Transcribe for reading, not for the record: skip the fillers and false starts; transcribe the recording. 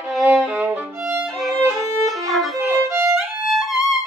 (no speech)